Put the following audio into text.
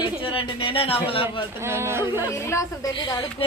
చూడండి, నేనే నమ్మలేకపోతున్నాను. ఇల్లు అసలు తెలియదు అడుగు.